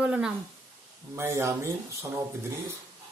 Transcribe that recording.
बोलो नाम। मैं यामीन सन ऑफ इदरीस।